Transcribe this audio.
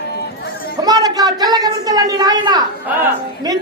కుమారక చల్లగా వింతలండి నాయన. నీ.